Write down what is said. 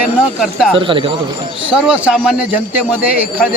न करता सर्वसामान्य जनतेमध्ये एखाद्या.